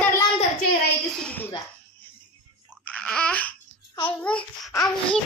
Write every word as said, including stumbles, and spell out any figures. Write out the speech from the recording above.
लांब धर, चेहरा येते सुरू तुझा.